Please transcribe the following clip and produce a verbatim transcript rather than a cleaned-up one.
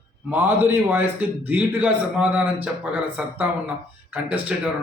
మాధురి వాయిస్కి ధీటుగా సమాధానం చెప్పగల సత్తా ఉన్న కంటెస్టెంట్ ఎవరైనా.